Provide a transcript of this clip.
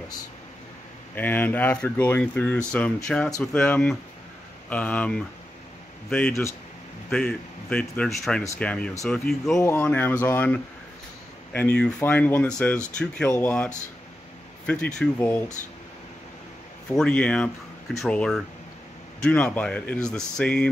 And after going through some chats with them, they're just trying to scam you. So if you go on Amazon and you find one that says 2 kilowatt, 52 volt, 40 amp controller, do not buy it. It is the same.